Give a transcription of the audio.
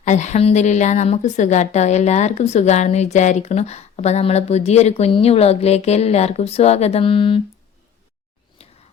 അൽഹംദുലില്ലാ, നമുക്ക് സുഖാട്ടോ. എല്ലാവർക്കും സുഖമാണെന്ന് വിചാരിക്കുന്നു. അപ്പോൾ നമ്മൾ പുതിയൊരു കുഞ്ഞു വ്ളോഗിലേക്ക് എല്ലാവർക്കും സ്വാഗതം.